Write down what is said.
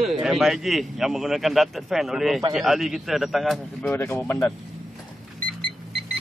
MIG yang menggunakan darted fan oleh Cik Ali kita datang khas daripada Kampung Pandan.